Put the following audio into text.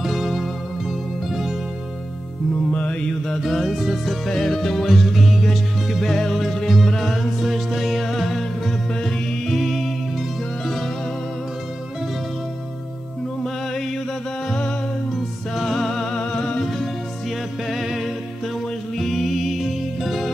No meio da dança se apertam as ligas, que belas lembranças tem a rapariga. No meio da dança se apertam as ligas.